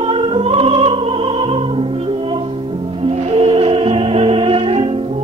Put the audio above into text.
(no speech)